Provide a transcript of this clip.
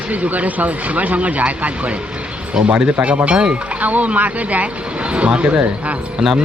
জোগাড়ে সবার সঙ্গে যায়, কাজ করে। ও বাড়িতে টাকা পাঠায়? আর ও মাকে দেয়। মাকে দেয়? হ্যাঁ। মানে আপনার।